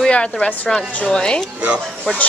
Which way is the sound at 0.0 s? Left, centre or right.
Left.